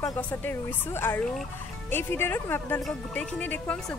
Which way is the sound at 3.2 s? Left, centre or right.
Left.